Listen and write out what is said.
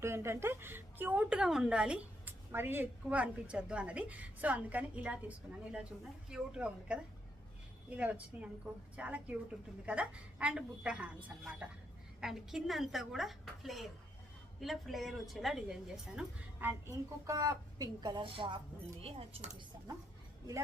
ఏంటంటే క్యూట్గా ఉండాలి, మరీ ఎక్కువ అనిపించద్దు అన్నది. సో అందుకని ఇలా తీసుకున్నాను. ఇలా చూడండి, క్యూట్గా ఉంది కదా. ఇలా వచ్చినాయి అనుకో, చాలా క్యూట్ ఉంటుంది కదా. అండ్ బుట్ట హ్యాండ్స్ అనమాట. అండ్ కింద అంతా కూడా ఫ్లేర్, ఇలా ఫ్లేర్ వచ్చేలా డిజైన్ చేశాను. అండ్ ఇంకొక pink colour frock ఉంది, అది చూపిస్తాను. ఇలా.